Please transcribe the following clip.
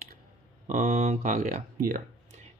कहाँ गया ये रहा।